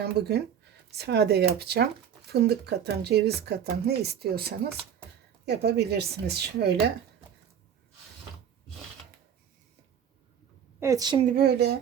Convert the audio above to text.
Ben bugün sade yapacağım. Fındık katan, ceviz katan ne istiyorsanız yapabilirsiniz. Şöyle. Evet, şimdi böyle.